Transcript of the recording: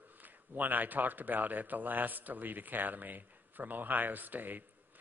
One I talked about at the last Elite Academy from Ohio State.